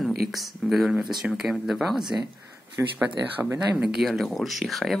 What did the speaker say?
X גדול מ-0 שמקיים את הדבר הזה, לפי משפט ערך הביניים נגיע לרול שיחייב.